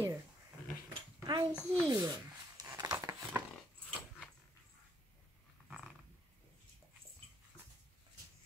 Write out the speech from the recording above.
I'm here.